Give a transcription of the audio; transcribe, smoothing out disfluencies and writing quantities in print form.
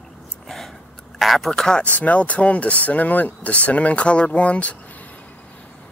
Apricot smell to them, the cinnamon colored ones.